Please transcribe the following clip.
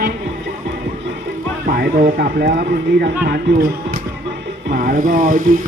ฝ่ายโตกลับแล้วครับตรงนี้ยังทันอยู่ มาแล้วก็ยิง